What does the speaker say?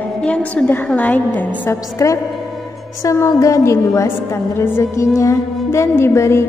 Yang sudah like dan subscribe, semoga diluaskan rezekinya dan diberi